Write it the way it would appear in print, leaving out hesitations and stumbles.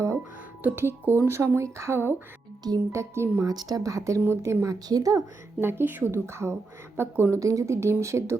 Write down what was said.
তো ঠিক কোন সময় খাওয়াও? ডিমটা কি মাছটা ভাতের মধ্যে মাখিয়ে দাও নাকি শুধু খাও? বা কোনো দিন যদি ডিম সেদ্ধ।